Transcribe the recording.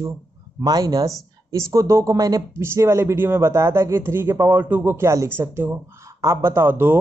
Minus इसको 2 को मैंने पिछले वाले वीडियो में बताया था कि 3 के पावर 2 को क्या लिख सकते हो आप बताओ, 2।